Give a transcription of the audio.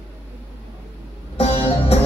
(no speech)